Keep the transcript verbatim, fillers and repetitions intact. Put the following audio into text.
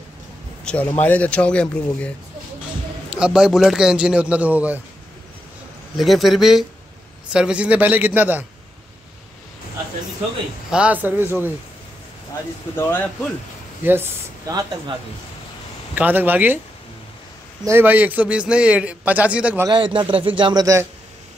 चलो, माइलेज अच्छा हो गया, इम्प्रूव हो गया है। अब भाई, बुलेट का इंजन है, उतना तो होगा, लेकिन फिर भी सर्विसिंग से पहले कितना था? आज सर्विस हो गई? हाँ, सर्विस हो गई। आज इसको दौड़ाया फुल? यस। कहाँ तक भागी? कहाँ तक भागी? नहीं भाई, एक सौ बीस नहीं, पचासी तक भगा है। इतना ट्रैफिक जाम रहता है।